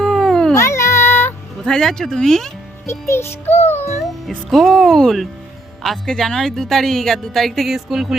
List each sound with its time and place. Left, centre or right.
0.0 s babbling: centre
0.5 s music: left
1.6 s speech: centre
2.8 s music: left
4.5 s a woman's voice: centre